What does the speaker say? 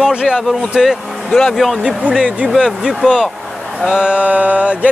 Manger à volonté, de la viande, du poulet, du bœuf, du porc. Il y a